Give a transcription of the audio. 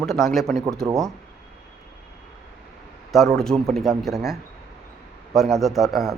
மட்டும் நாங்களே பண்ணி கொடுத்துருவோம். தார் ரோடு ஜூம் பண்ணி காமிக்கிறேங்க பாருங்கள். அதான் தார்.